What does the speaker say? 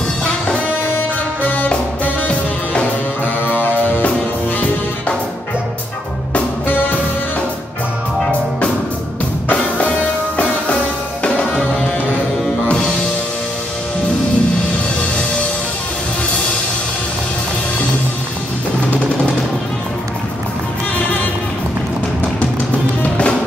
(no speech)